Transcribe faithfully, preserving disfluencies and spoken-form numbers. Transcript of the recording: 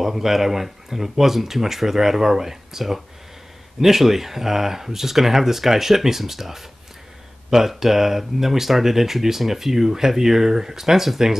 I'm glad I went, and it wasn't too much further out of our way. So initially, uh, I was just gonna have this guy ship me some stuff. But uh, then we started introducing a few heavier, expensive things.